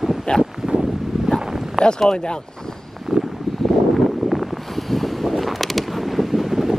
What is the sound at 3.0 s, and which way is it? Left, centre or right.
Wind, centre.